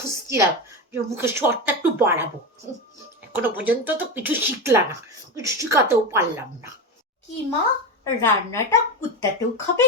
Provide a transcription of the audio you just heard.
খুঁজছিলাম যে মুখের স্বরটা একটু বাড়াবো, এখনো পর্যন্ত তো কিছু শিখলাম না, কিছু শিখাতেও পারলাম না। কি মা, রান্নাটা কুত্তাতেও খাবে?